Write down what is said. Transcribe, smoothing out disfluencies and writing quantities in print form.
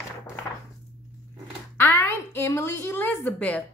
I'm Emily Elizabeth.